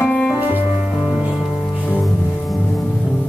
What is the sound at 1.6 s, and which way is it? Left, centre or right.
Music, left.